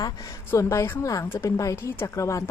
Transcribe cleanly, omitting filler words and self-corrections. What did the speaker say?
ส่วนใบข้างหลังจะเป็นใบที่จักรวาล